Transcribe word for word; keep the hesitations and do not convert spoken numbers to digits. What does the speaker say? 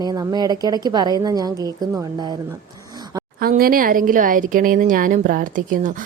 അമ്മ ഇടയ്ക്കിടയ്ക്ക് പറയുന്ന ഞാൻ കേൾക്കുന്നുണ്ടായിരുന്നു. അങ്ങനെ ആരെങ്കിലും ആയിരിക്കണേന്ന് ഞാനും പ്രാർത്ഥിക്കുന്നു.